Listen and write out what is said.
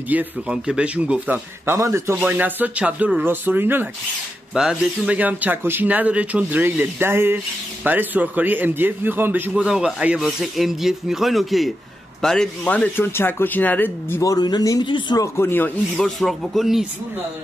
MDF می‌خوام که بهشون گفتم و من تا واینستا چپدار و راست رو اینا نکش. بعد بهتون بگم چکشی نداره چون دریل 10 برای سوراخ‌کاری MDF می‌خوام. بهشون گفتم آقا اگه واسه MDF می‌خواین okay، برای من چون چکشی نره دیوار و اینا نمی‌تونی سوراخ کنی یا این دیوار سوراخ بکن نیست.